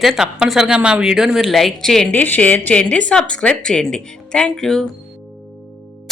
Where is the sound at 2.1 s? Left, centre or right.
Left; by 4.8 s centre.